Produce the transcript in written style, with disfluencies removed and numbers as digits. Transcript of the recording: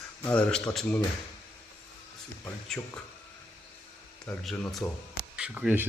No ale reszta czemu nie? Jest i palciok. Także no co, szykuję się.